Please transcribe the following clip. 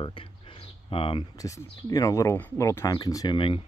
Just, you know, a little time consuming.